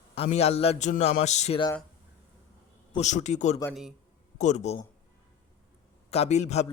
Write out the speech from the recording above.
আমি আল্লাহর জন্য আমার সেরা পশুটি কোরবানি করব। কাবিল ভাবল।